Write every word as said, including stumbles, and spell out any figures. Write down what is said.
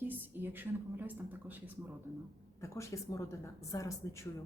І якщо я не помиляюсь, там також є смородина. Також є смородина. Зараз не чую.